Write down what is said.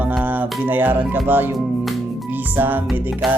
Mga binayaran ka ba, yung visa, medical.